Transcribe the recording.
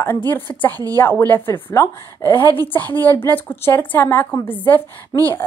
ندير في التحلية ولا في ال flan. هذه التحلية البنات كنت شاركتها معكم بزاف، mais.